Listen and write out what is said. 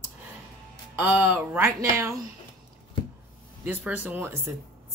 Right now, this person wants to